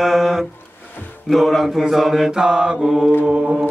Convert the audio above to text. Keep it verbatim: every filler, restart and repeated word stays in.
노랑 풍선을 타고.